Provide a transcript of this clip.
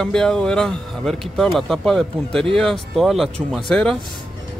Cambiado era haber quitado la tapa de punterías, todas las chumaceras.